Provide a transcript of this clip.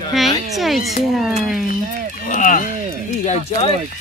Hey, Jojo. Here you go, Joe.